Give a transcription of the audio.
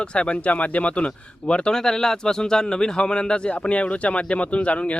साहेबांच्या माध्यमातून वर्तवण्यात आलेला आजपासूनचा नवीन हवामान अंदाज आपण या व्हिडिओच्या माध्यमातून जाणून घेणार.